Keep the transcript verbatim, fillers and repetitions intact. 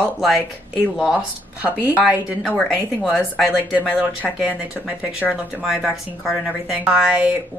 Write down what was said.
Like a lost puppy. I didn't know where anything was. I like did my little check-in. They took my picture and looked at my vaccine card and everything. I